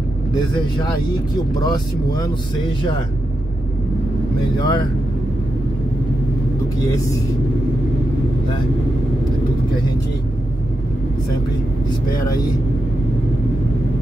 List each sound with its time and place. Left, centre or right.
1.6 s speech: centre
4.6 s speech: centre